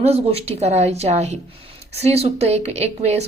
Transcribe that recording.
गोष्टी करायच्या आहे. श्रीसूक्त एक एक वेळेस.